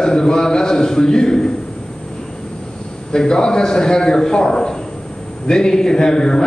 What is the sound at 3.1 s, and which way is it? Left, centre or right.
A man's voice, centre.